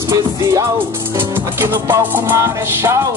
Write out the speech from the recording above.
Especial, aqui no palco Marechal.